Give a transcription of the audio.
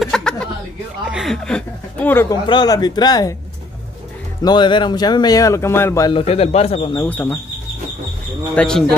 Puro comprado el arbitraje. No, de veras, mucha. A mí me llega lo que más lo que es del Barça, pues me gusta más. Está chingón.